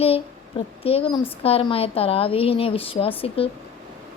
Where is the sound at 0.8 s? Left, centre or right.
Left.